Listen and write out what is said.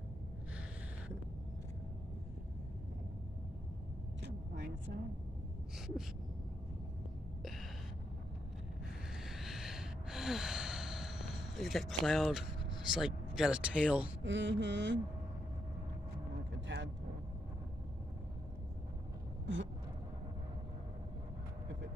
Look at that cloud. It's like got a tail. Mm-hmm. Like a tadpole. If it